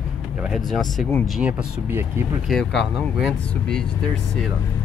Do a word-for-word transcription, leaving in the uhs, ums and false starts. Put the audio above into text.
Já vai reduzir uma segundinha para subir aqui, porque o carro não aguenta subir de terceira, ó.